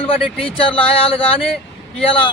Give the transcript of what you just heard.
అంగన్వాడీ టీచర్ల ఆయాలు కానీ ఇలా.